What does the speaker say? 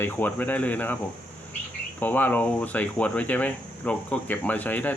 ขวดไว้ได้เลยนะครับผม เพราะว่าเราใส่ขวดไว้ใช่ไหมเราก็เก็บมาใช้ได้